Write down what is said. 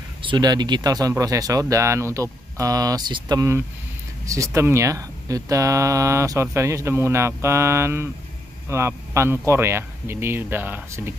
Sudah digital sound processor, dan untuk sistemnya kita softwarenya sudah menggunakan 8 core ya, jadi udah sedikit.